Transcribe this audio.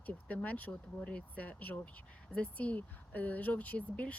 Тим менше утворюється жовч. Застій жовчі збільшується.